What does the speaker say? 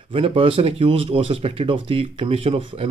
When a person accused or suspected of the commission of an